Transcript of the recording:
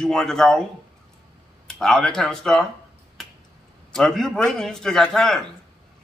You wanted to go, all that kind of stuff. If you're breathing, you still got time.